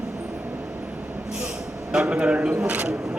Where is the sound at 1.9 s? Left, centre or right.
Centre.